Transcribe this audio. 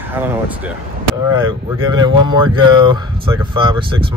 I don't know what to do. All right, we're giving it one more go. It's like a 5 or 6